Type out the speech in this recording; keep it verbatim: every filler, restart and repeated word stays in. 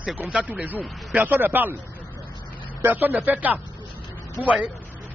C'est comme ça tous les jours. Personne ne parle. Personne ne fait cas. Vous voyez?